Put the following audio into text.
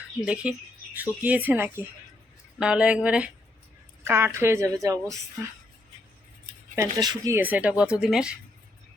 দেখি শুকিয়েছে নাকি, নাহলে একবারে কাঠ হয়ে যাবে যা অবস্থা। প্যান্টটা শুকিয়ে গেছে, এটা গত দিনের।